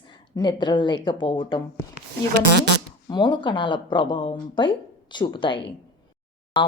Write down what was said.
నిద్ర లేకపోవటం, ఇవన్నీ మూలకణాల ప్రభావంపై చూపుతాయి.